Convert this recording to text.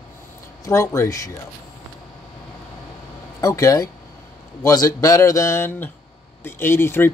Throat ratio. Okay. Was it better than the 83?